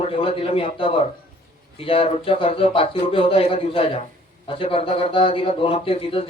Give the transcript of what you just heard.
ठेवलं तिला मी हप्ताभर. तिच्या रोजचा खर्च 500 रुपये होता एका दिवसाचा. असे करता करता तिला 2 हप्ते तिथंच.